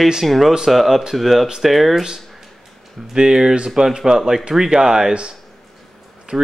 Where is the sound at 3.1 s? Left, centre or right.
Centre.